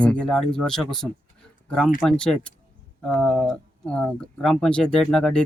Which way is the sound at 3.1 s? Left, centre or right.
Centre.